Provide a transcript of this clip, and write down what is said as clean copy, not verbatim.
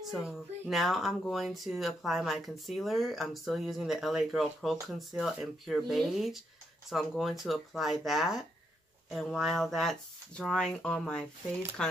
So now I'm going to apply my concealer. I'm still using the LA Girl ProConceal in Pure Beige. So I'm going to apply that. And while that's drying on my face, kind